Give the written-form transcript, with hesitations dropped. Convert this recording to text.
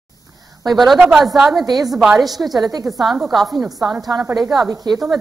वहीं बलौदा बाजार में तेज बारिश के चलते किसान को काफी नुकसान उठाना पड़ेगा। अभी खेतों में।